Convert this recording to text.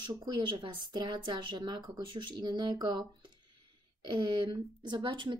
Oszukuje, że Was zdradza, że ma kogoś już innego. Zobaczmy.